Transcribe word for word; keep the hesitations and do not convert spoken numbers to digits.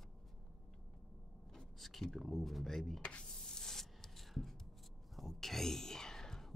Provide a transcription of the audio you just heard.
Let's keep it moving, baby. Okay.